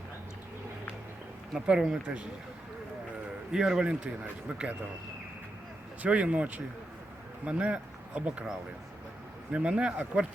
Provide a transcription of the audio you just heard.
На першому етажі. Ігор Валентинович Бекетов. Цієї ночі мене обокрали. Не мене, а квартиру.